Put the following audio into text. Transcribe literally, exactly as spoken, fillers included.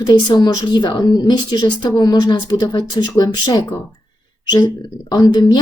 Tutaj są możliwe. On myśli, że z Tobą można zbudować coś głębszego, że on by miał